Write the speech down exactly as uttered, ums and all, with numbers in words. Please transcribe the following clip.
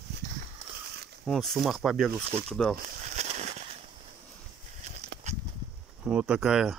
Вон сумах побегов сколько дал. Вот такая.